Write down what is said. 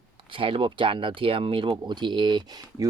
ใช้ระบบจานดาวเทียมมีระบบ OTA.